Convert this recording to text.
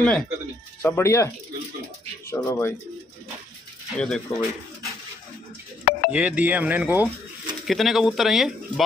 में सब बढ़िया है? चलो भाई, ये देखो भाई, ये दिए हमने इनको। कितने कबूतर हैं ये?